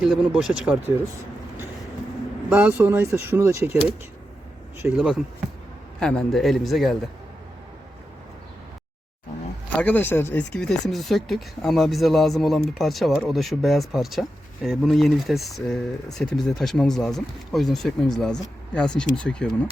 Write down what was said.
Şekilde bunu boşa çıkartıyoruz. Daha sonra ise şunu da çekerek şu şekilde bakın hemen de elimize geldi. Tamam. Arkadaşlar, eski vitesimizi söktük ama bize lazım olan bir parça var. O da şu beyaz parça. Bunu yeni vites setimize taşımamız lazım. O yüzden sökmemiz lazım. Yasin şimdi söküyor bunu.